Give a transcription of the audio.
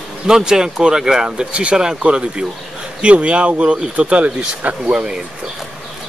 Non c'è ancora grande, ci sarà ancora di più. Io mi auguro il totale dissanguamento.